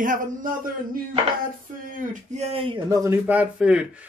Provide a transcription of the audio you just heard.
We have another new bad food. Yay, another new bad food.